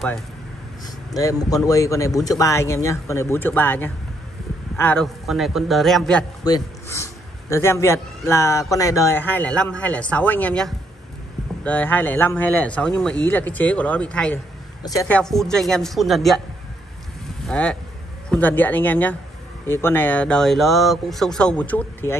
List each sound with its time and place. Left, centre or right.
1.1 s speech: centre
6.4 s speech: centre
17.5 s speech: centre